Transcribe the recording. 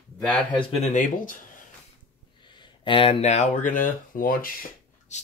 That has been enabled. And now we're going to launch.